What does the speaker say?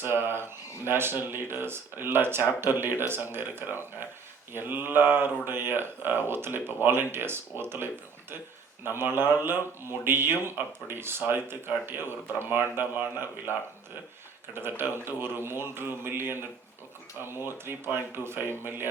National leaders, எல்லா chapter leaders, அங்கே இருக்கிறவங்க எல்லாருடைய ஒத்துழைப்பு, வாலண்டியர்ஸ் ஒத்துழைப்பு வந்து நம்மளால் முடியும் அப்படி சாதித்து காட்டிய ஒரு பிரம்மாண்டமான விழா வந்து கிட்டத்தட்ட வந்து ஒரு 3 million, 3.25 million.